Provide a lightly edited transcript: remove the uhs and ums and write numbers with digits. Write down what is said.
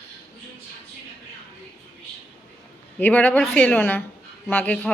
এবার আবার ফেলো না, মাকে খাওয়া।